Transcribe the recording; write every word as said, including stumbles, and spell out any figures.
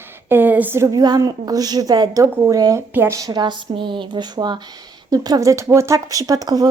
Y, Zrobiłam grzywę do góry. Pierwszy raz mi wyszła. Naprawdę to było tak przypadkowo.